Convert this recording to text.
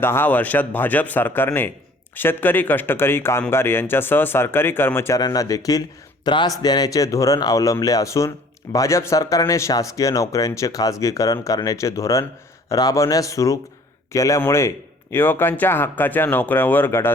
10 वर्षात भाजप सरकारने शेतकरी, कष्टकरी, कामगार यांच्यासह सरकारी कर्मचाऱ्यांना देखील त्रास देण्याचे धोरण अवलंबले असून भाजप सरकारने शासकीय नोकऱ्यांचे खाजगीकरण करण्याचे धोरण राबवण्यास सुरू केल्यामुळे युवकांच्या हक्काच्या नोकऱ्यांवर गडा.